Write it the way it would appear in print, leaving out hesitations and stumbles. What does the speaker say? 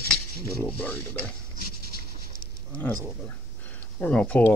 A little blurry today. That's a little better. We're going to pull